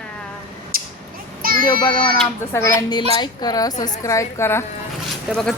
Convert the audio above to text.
Video बघा म्हणा आमचा सगळ्यांनी, लाईक करा, सबस्क्राईब करा. ते बघा.